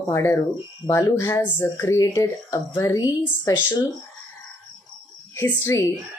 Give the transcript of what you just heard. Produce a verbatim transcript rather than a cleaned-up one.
పాడారు. Balu has created a very special history.